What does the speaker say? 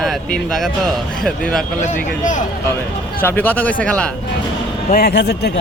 হ্যাঁ, তিন ভাগা তো, দুই ভাগ করলে 2 কেজি হবে। সবটি কত কইছে খালা? ভাই 1000 টাকা।